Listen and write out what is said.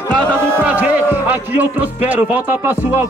Tá dando pra ver, aqui eu prospero. Volta pra sua.